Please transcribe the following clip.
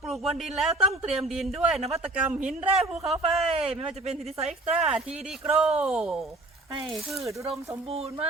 ปลูกบนดินแล้วต้องเตรียมดินด้วยนวัตกรรมหินแร่ภูเขาไฟ ไม่ว่าจะเป็นทีดีไซเอ็กซ์ตร้าทีดีโกร ให้พืชอุดมสมบูรณ์ม